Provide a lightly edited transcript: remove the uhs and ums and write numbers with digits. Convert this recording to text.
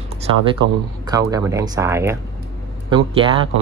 So với con Kouga mình đang xài á, với mức giá con.